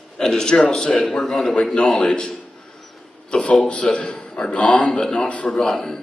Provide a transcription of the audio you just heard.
And as Gerald said, we're going to acknowledge the folks that are gone but not forgotten.